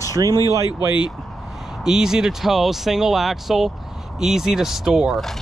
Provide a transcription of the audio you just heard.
Extremely lightweight, easy to tow, single axle, easy to store.